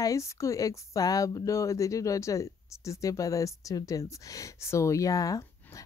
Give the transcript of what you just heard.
High school exam. No, they didn't want to disturb other students. So yeah.